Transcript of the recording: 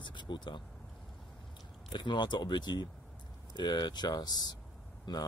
Se připoutá. Jakmile má to objetí, je čas na